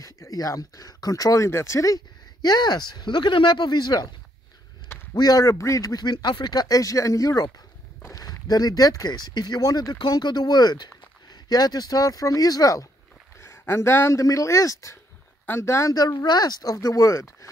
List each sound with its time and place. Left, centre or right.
0.0 s speech: left
2.4 s speech: left
5.1 s speech: left
9.9 s speech: left
13.4 s speech: left
15.9 s speech: left